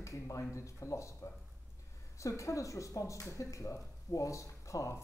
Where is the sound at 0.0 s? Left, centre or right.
Left.